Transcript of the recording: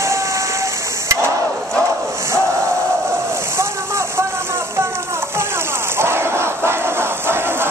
Panama, Panama, Panama, Panama.